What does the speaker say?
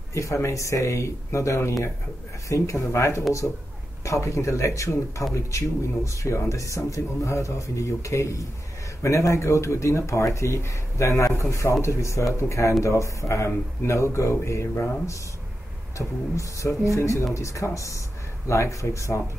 If I may say, not only a thinker and a writer, also public intellectual and public Jew in Austria, and this is something unheard of in the UK. Whenever I go to a dinner party, then I'm confronted with certain kind of no-go areas, taboos, certain things you don't discuss, like, for example,